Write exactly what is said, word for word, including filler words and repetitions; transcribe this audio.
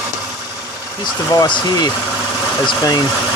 This device here has been